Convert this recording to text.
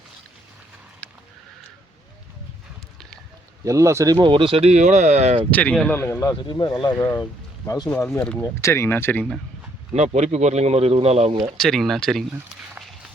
எல்லா செடியுமே ஒரு செடியோட சரிங்க. எல்லாம் இல்லைங்க. எல்லா செடியுமே நல்லா மகசூல் அருமையாக இருக்குங்க. சரிங்கண்ணா, சரிங்கண்ணா. இன்னும் பொறிப்புக்கு வரலைங்க, இன்னொரு 20 நாள் ஆகுங்க. சரிங்கண்ணா, சரிங்கண்ணா.